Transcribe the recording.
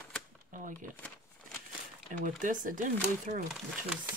I like it. And with this, it didn't bleed through, which is